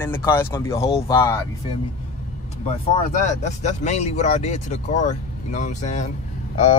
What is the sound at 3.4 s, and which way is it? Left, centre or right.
Speech, centre.